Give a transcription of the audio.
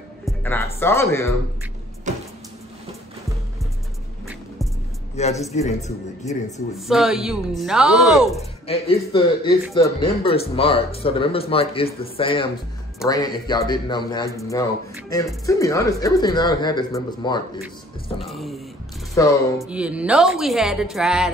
And I saw them. Yeah, just get into it. Get into it. So you know. And it's the Member's Mark. So the Member's Mark is the Sam's brand. If y'all didn't know, now you know. And to be honest, everything that I had this Member's Mark is phenomenal. So you know we had to try.